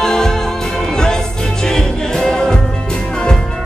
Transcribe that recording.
West Virginia.